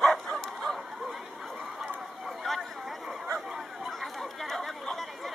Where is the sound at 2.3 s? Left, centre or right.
Centre.